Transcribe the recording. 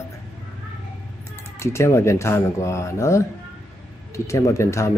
ဒီထဲမှာပြန်ထားမယ်ကွာနော်။ဒီထဲမှာပြန်ထားမယ်။